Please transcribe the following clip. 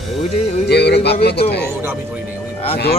ওইটাই যে ওরা বাপ মা কোথায়? ওটা আমি ধরি নাই।